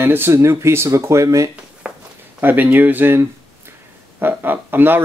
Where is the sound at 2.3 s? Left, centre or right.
Right.